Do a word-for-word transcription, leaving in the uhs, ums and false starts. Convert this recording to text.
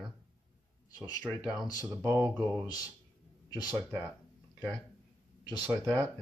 So straight down, so the bow goes just like that, okay? Just like that.